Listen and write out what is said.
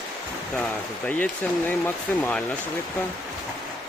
Так, здається, не максимально швидко.